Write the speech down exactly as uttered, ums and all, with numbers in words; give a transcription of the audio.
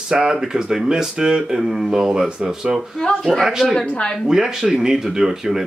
Sad because they missed it and all that stuff. So, well, actually, time. We actually need to do a Q and A.